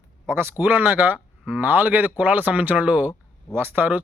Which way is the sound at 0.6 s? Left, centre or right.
Right.